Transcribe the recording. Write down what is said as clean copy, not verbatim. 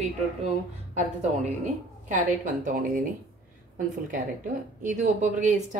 Beetroot ಅರ್ಧ ತೊಗೊಂಡಿದ್ದೀನಿ, carrot ಒಂದು ತೊಗೊಂಡಿದ್ದೀನಿ, ಒಂದು ಫುಲ್ ಕ್ಯಾರೆಟು. ಇದು ಒಬ್ಬೊಬ್ರಿಗೆ ಇಷ್ಟ.